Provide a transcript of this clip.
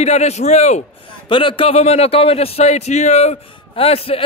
That is real. But the government are going to say to you, as